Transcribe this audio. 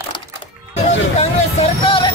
ಕಾಂಗ್ರೆಸ್ ಸರ್ಕಾರ.